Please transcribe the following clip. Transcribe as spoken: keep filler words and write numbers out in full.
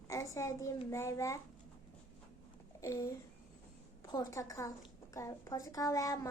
Ən sevdiyim meyvə e, portakal. Portakal veya.